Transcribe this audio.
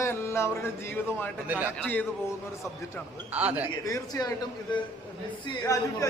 എല്ലാവരുടെയും ജീവിതമായിട്ട് കണക്ട് ചെയ്ത് പോകുന്ന ഒരു സബ്ജക്റ്റാണിത്. തീർച്ചയായിട്ടും ഇത് മിസ് ചെയ്ത്.